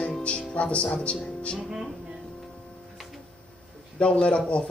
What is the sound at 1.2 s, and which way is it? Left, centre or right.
Speech, left.